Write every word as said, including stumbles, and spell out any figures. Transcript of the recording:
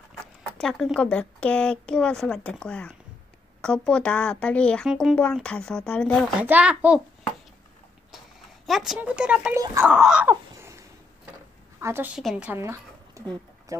작은 거 몇 개 끼워서 만든 거야. 그것보다 빨리 항공모함 타서 다른 데로 가자. 어. 야, 친구들아, 빨리. 어! 아저씨 괜찮나? 진짜.